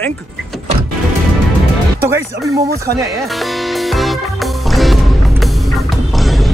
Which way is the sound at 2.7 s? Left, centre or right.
Right.